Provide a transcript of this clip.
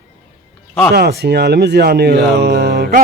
Ha. Sağ sinyalimiz yanıyor. Yandı.